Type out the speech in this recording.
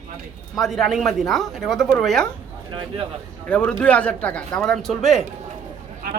মাদি, রানিং মাদি না? এটা কত পড়বে ভাইয়া? এটা পড়বে 2000 টাকা। দামাদাম চলবে?